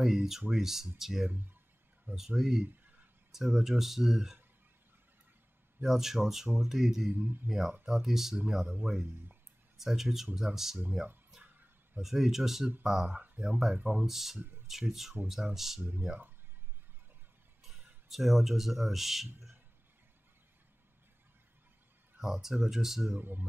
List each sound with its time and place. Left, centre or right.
0.0 s speech: centre
5.8 s speech: centre
7.1 s speech: right
7.4 s speech: centre
8.8 s speech: right
9.8 s speech: centre
11.4 s a sound: right
12.0 s speech: centre
13.1 s speech: right
14.0 s speech: centre
15.8 s speech: right
17.6 s speech: centre
22.2 s speech: centre
23.0 s speech: right